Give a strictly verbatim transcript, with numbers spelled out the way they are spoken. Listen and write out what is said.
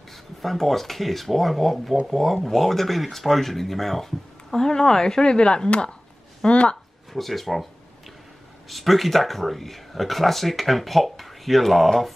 Vampire's kiss. Why, why, why, why, why would there be an explosion in your mouth? I don't know. Surely it'd be like, mwah, mwah. What's this one? Spooky Daiquiri, a classic and popular